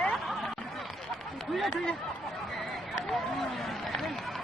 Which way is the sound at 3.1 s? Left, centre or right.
Centre.